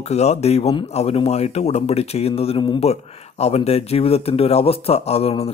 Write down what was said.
നോക്കുക, ദൈവം അവനുമായിട്ട് ഉടമ്പടി ചെയ്യുന്നതിന് മുമ്പ് അവന്റെ ജീവിതത്തിന്റെ ഒരവസ്ഥ അതാണ്.